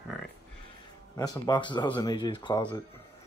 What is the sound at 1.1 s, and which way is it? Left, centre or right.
Speech, centre.